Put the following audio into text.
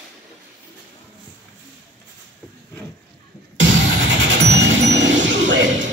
(no speech)